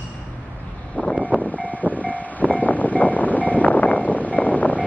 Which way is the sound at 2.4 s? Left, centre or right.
Left.